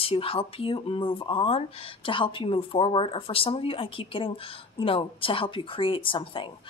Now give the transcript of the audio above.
To help you move on, to help you move forward, or for some of you, I keep getting, you know, to help you create something.